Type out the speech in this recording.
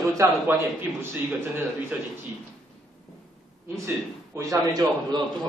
说这样的观点并不是一个真正的绿色经济。因此，国际上面就有很多种不同。